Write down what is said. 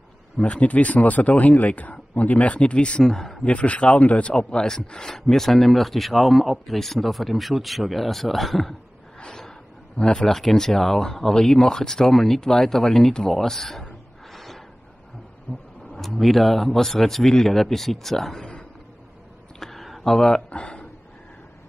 Ich möchte nicht wissen, was er da hinlegt. Und ich möchte nicht wissen, wie viele Schrauben da jetzt abreißen. Mir sind nämlich die Schrauben abgerissen da vor dem Schutz schon. Gell? Also, na, vielleicht gehen sie ja auch. Aber ich mache jetzt da mal nicht weiter, weil ich nicht weiß, was er jetzt will, gell, der Besitzer. Aber